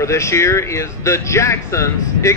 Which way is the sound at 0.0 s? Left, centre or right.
Left.